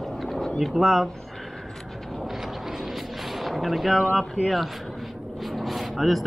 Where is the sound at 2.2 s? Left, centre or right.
Centre.